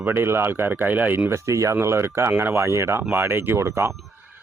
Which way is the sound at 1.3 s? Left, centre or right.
Right.